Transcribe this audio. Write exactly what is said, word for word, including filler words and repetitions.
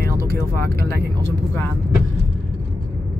Nederland ook heel vaak een legging als een broek aan.